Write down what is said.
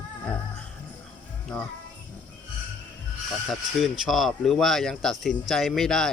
เนาะ ก็ถ้าชื่นชอบหรือว่ายังตัดสินใจไม่ได้